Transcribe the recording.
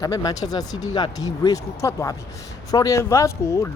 ဒါပေမဲ့ Manchester City ကဒီ race ကိုထွက်သွားပြီ။ Florian Wirtz ကို